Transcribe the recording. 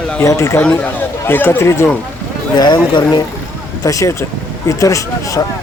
या ठिकाणी एकत्रित येऊन व्यायाम करणे तसेच इतर.